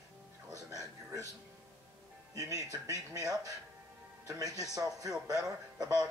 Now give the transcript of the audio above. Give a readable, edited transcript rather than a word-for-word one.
It was an aneurysm. You need to beat me up to make yourself feel better about